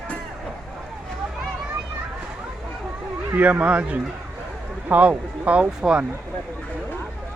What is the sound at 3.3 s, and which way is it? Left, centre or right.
Speech, right.